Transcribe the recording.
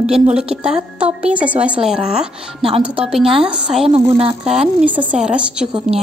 Kemudian boleh kita topping sesuai selera. Nah, untuk toppingnya saya menggunakan mie sesere secukupnya.